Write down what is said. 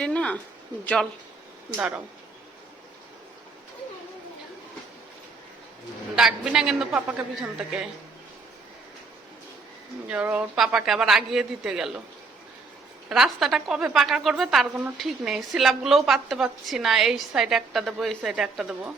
না জল, দাঁড়াও, ডাকবি না কিন্তু পাপাকে পিছন থেকে। ওর পাপাকে আবার আগিয়ে দিতে গেল। রাস্তাটা কবে পাকা করবে তার কোনো ঠিক নেই। স্ল্যাবগুলোও পাততে পারছি না, এই সাইডে একটা দেবো, এই সাইডে একটা দেবো।